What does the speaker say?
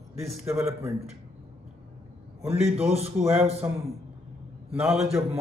This development. Only those who have some knowledge of